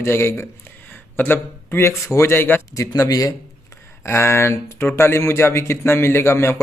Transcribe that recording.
जाएगा, मतलब 2x हो जाएगा जितना भी है। एंड टोटली मुझे अभी कितना मिलेगा मैं आपको।